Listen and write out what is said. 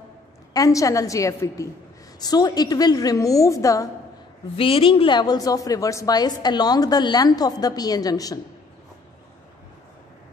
N channel JFET. So it will remove the varying levels of reverse bias along the length of the PN junction.